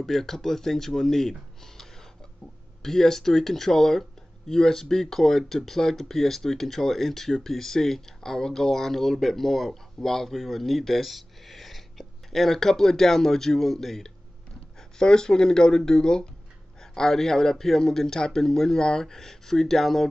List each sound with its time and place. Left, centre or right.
0.0 s speech: centre
14.8 s speech: centre